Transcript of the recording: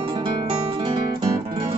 (no speech)